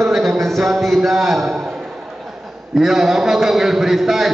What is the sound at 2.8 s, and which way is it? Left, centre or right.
A man's voice, centre.